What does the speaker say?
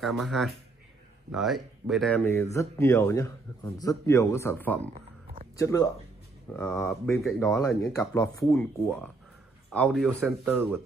K2. Đấy, bên em thì rất nhiều nhá, còn rất nhiều các sản phẩm chất lượng. Bên cạnh đó là những cặp loa full của Audio Center của.